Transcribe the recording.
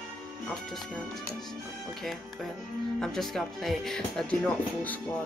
I'm just gonna test. Okay, well, I'm just gonna play a do not full squad.